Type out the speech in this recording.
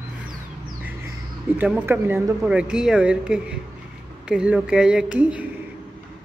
Y estamos caminando por aquí a ver qué es lo que hay aquí.